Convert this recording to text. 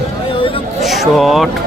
Shot.